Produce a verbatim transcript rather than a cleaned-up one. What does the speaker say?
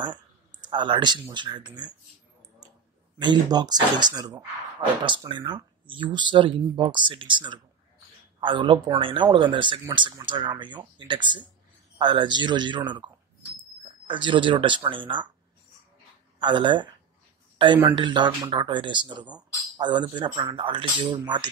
அதில் additional motion எழுதுங்க. Mail box செட்டிங்ஸ்னு இருக்கும். அதை ப்ரெஸ் பண்ணிங்கன்னா யூசர் இன்பாக்ஸ் செட்டிங்ஸ்னு இருக்கும். அது உள்ளே போனீங்கன்னா உங்களுக்கு அந்த செக்மெண்ட் செக்மெண்ட்ஸாக காமிக்கும். இண்டெக்ஸு அதில் ஜீரோ ஜீரோன்னு இருக்கும். Zero zero touch பண்ணிங்கன்னா அதில் time until document auto இரேஸ்னு இருக்கும். அது வந்து பார்த்தீங்கன்னா அப்புறம் ஆல்ரெடி ஜீரோ மாற்றி.